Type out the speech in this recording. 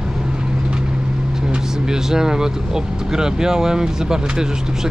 To już zbierzemy, bo tu obgrabiałem. Widzę, Bartek też już tu.